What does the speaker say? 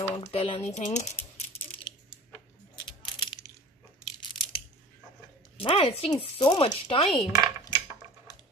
I want to tell anything. Man, it's taking so much time.